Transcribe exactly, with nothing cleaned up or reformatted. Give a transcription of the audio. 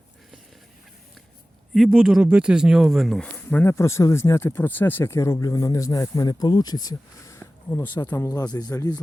І буду робити з нього вино. Мене просили зняти процес, як я роблю вино. Не знаю, як в мене вийде. Воно все там лазить, залізло.